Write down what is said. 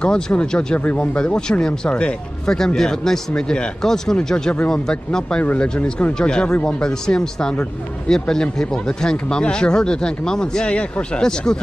God's going to judge everyone by the... What's your name, sorry? Vic. Vic, I'm David. Nice to meet you. Yeah. God's going to judge everyone, Vic, not by religion. He's going to judge everyone by the same standard. 8 billion people, the 10 Commandments. You heard the 10 Commandments? Yeah, of course I have. Let's go